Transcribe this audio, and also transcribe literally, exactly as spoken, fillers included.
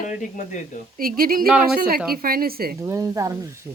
ঠিক মতো হইতো। ইগিডিং দি মাশাআল্লাহ কি ফাইন হইছে। দুজন আর।